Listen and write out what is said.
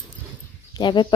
Ces peb.